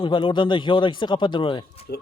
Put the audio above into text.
Oradan da yavra gitse kapatır orayı.